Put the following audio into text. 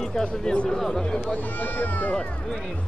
Ca să vin să